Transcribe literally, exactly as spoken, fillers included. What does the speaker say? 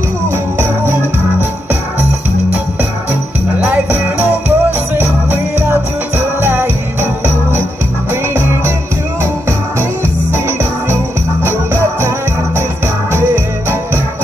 Life ain't no mercy without you to life. We needed you, missing you. You got time, please come back.